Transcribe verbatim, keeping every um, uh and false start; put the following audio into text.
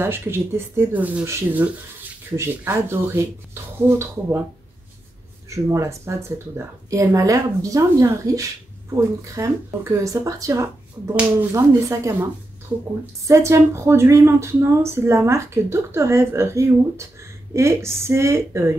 Que j'ai testé de chez eux, que j'ai adoré. Trop trop bon. Je m'en lasse pas de cette odeur. Et elle m'a l'air bien bien riche pour une crème. Donc euh, ça partira dans un de mes sacs à main. Trop cool. Septième produit maintenant, c'est de la marque docteur Eve Reroot. Et c'est euh,